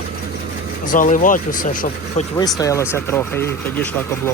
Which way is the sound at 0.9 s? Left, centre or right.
Left.